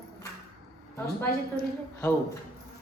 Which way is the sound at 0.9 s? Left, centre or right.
Centre.